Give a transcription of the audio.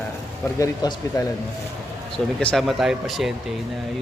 Margarita Hospital, ano. So may kasama tayo pasyente na.